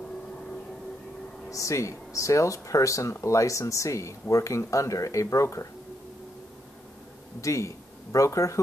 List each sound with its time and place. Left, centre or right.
1.5 s speech: left
7.4 s speech: left